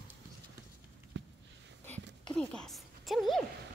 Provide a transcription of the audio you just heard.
Come here, Gus. Come here.